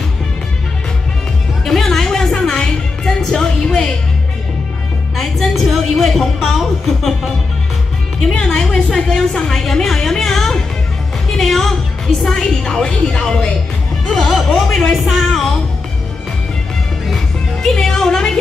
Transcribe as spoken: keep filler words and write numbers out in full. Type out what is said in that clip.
有没有哪一位要上来？征求一位，来征求一位同胞。有没有哪一位帅哥要上来？有没有？有没有？进来哦，伊衫一直留，一直留落，有无？无我欲来衫哦。进来哦，有人欲。